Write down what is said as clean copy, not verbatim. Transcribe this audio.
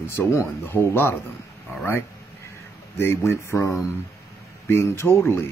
And so on, the whole lot of them, all right? They went from being totally